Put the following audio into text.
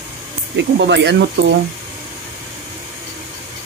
Kay kung pabay-an mo to,